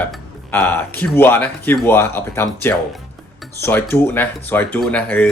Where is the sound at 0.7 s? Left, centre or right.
Centre.